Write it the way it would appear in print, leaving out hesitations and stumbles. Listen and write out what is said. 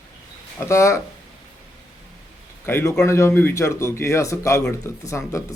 आता काही लोकांना जेव्हा मी विचारतो की हे असं का घडतं, तर सांगतात.